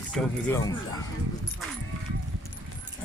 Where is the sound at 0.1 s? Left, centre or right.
Centre.